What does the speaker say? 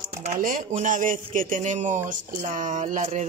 ¿Vale? Una vez que tenemos la